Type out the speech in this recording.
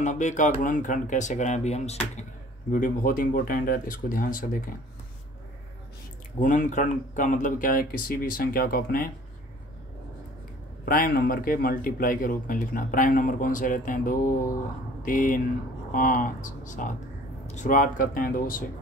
90 का गुणनखंड कैसे करें अभी हम सीखेंगे। वीडियो बहुत इंपॉर्टेंट है, तो इसको ध्यान से देखें। गुणनखंड का मतलब क्या है, किसी भी संख्या को अपने प्राइम नंबर के मल्टीप्लाई के रूप में लिखना। प्राइम नंबर कौन से रहते हैं, 2, 3, 5, 7। शुरुआत करते हैं 2 से।